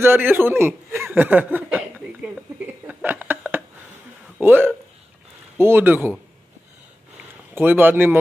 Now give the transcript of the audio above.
जा रही है सोनी। वो देखो, कोई बात नहीं।